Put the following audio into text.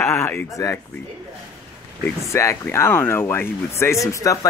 Exactly. Exactly. I don't know why he would say some stuff like